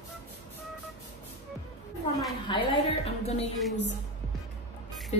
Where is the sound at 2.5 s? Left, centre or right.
Centre.